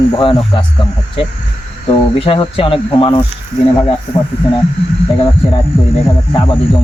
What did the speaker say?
ভয়ানক কাজ কাম হচ্ছে। তো বিষয় হচ্ছে অনেক মানুষ দিনে ভাগে আসতে পারতেছে না, দেখা যাচ্ছে রাত করে, দেখা যাচ্ছে আবাদি জমি।